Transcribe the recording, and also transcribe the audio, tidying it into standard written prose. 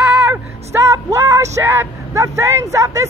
Stop worship the things of this